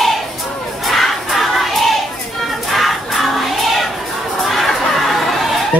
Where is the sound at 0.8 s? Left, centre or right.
Centre.